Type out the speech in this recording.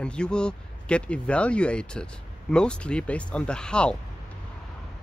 And you will get evaluated mostly based on the how.